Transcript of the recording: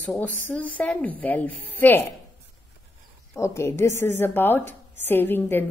Resources and welfare. Okay, this is about saving the